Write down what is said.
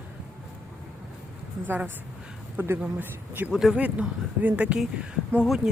Зараз подивимось, чи буде видно. Він такий могутній.